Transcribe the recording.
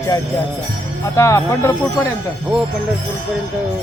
अच्छा, आता पंढरपूर पर्यंत? हो, पंढरपूरपर्यंत.